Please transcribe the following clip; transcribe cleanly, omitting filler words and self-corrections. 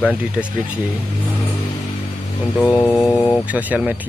Di deskripsi. Untuk sosial media.